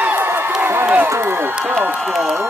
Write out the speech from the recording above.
Final score, Charles.